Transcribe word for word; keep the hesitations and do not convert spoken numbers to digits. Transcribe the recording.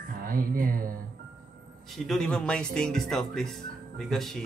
Naik dia. She don't even mind staying this type of place because she.